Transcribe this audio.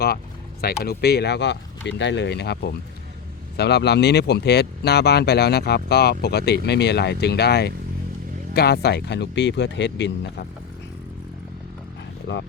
ก็ใส่ canopy แล้วก็บินได้เลยนะครับผม สำหรับลำนี้นี่ผม test หน้าบ้านไปแล้วนะครับ ก็ปกติไม่มีอะไรจึงได้ กล้าใส่ canopy เพื่อ test บินนะครับ รอบ